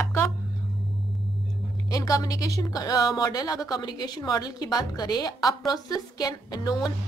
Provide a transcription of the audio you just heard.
आपका in communication model, अगर communication model की बात करें, a process can known।